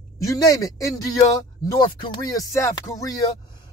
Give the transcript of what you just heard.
You name it, India, North Korea, South Korea.